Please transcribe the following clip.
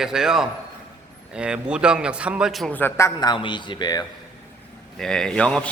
에서요, 예, 모덕역 3번 출구에서 딱 나오면 이 집이에요. 예, 영업.